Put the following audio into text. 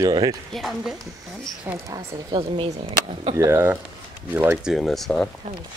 You all right? Yeah, I'm good. I'm fantastic. It feels amazing right now. Yeah. You like doing this, huh?